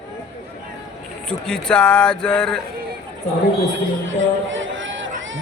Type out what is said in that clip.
चुकीचा जर चालू गोष्टीनंतर.